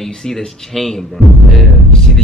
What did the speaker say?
You see this chain, bro. Yeah. You see the